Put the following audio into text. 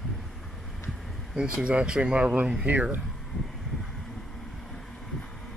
This is actually my room here.